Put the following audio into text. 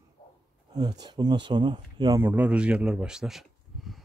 Evet, bundan sonra yağmurlar, rüzgarlar başlar.